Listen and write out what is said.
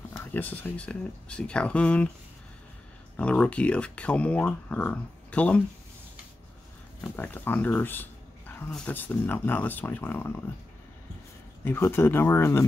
I guess that's how you say it. See Calhoun. Another rookie of Kilmore, or Killum. Go back to Anders. I don't know if that's the number. No, that's 2021. They put the number in the